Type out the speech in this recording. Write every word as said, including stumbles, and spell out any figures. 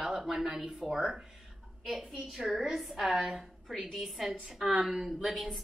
At one ninety-four. It features a pretty decent um, living space.